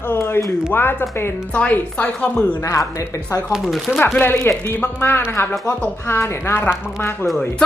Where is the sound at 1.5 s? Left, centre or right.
Centre.